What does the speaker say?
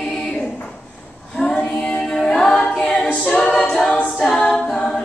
Honey in the rock and the sugar don't stop. Gonna